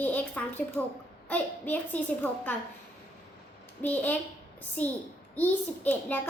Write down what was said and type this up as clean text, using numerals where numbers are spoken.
BX 36เอ้ย BX 46กับ BX 4 21แล้วก็